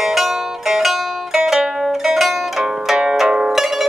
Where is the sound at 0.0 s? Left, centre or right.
Centre.